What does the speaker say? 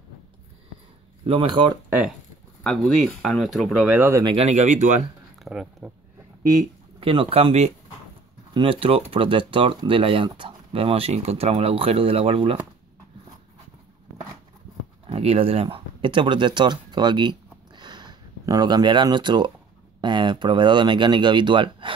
Lo mejor es acudir a nuestro proveedor de mecánica habitual. Correcto. Y que nos cambie nuestro protector de la llanta. Vemos si encontramos el agujero de la válvula. Aquí lo tenemos. Este protector que va aquí nos lo cambiará nuestro proveedor de mecánica habitual.